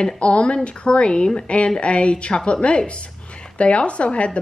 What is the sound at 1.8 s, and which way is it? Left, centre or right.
A woman's voice, left.